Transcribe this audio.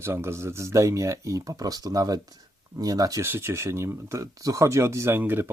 On go zdejmie i po prostu nawet nie nacieszycie się nim. Tu chodzi o design gry.